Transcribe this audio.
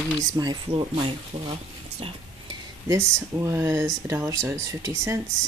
Use my floral stuff. This was $1, so it was 50 cents.